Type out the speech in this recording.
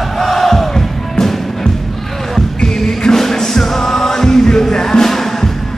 Y mi corazón idiota.